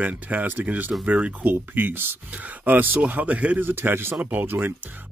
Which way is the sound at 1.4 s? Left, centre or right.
Right.